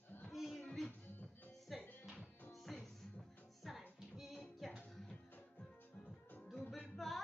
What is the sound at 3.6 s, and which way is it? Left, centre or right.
Music, centre.